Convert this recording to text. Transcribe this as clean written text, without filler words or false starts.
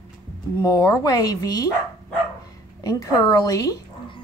More wavy and curly.